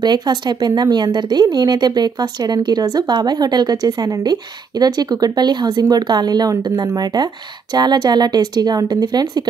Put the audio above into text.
Breakfast అయిపోయిందా మీ అందరిది? నేనైతే బ్రేక్ఫాస్ట్ చేయడానికి ఈరోజు బాబాయ్ హోటల్కి వచ్చేసానండి. ఇది వచ్చి కూకట్పల్లి హౌసింగ్ బోర్డ్ కాలనీలో ఉంటుందన్నమాట. చాలా చాలా టేస్టీగా ఉంటుంది ఫ్రెండ్స్. ఇక్కడ.